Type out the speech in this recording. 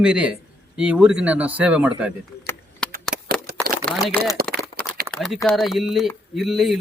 ಮೀರಿ ಈ ಊರಿಗೆ ನಾನು ಸೇವೆ ಮಾಡ್ತಾ ಇದ್ದೀನಿ. ನನಗೆ ಅಧಿಕಾರ ಇಲ್ಲಿ ಇರಲಿ.